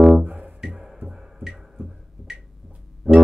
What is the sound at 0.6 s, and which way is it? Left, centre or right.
Music, centre.